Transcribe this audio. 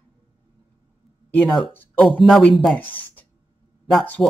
You know, of knowing best. That's what